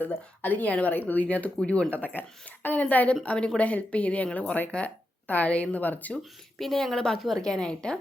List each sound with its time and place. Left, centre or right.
0.0 s speech: left
3.2 s a woman's voice: left
6.6 s a woman's voice: centre